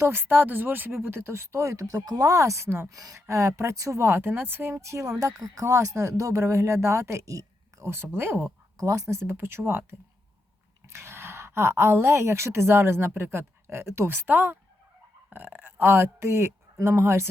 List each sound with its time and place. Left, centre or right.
0.0 s speech: right
2.9 s speech: right
4.0 s speech: right
8.8 s speech: right
10.8 s a woman's voice: right